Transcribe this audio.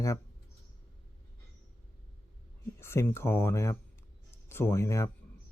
ครับ เส้นคอนะครับ สวยนะครับ